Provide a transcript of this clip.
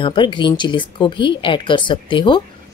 यहाँ पर green chillies को भी ऐड कर सकते हो।